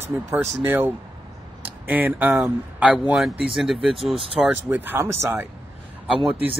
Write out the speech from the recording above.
Personnel, and I want these individuals charged with homicide. I want these